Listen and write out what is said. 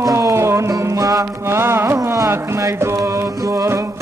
Όνομα, αχ, να ειδώ.